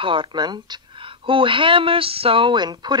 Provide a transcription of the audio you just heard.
Apartment who hammer so in putting.